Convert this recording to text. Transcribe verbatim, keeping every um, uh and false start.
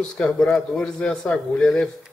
Os carburadores, essa agulha ela é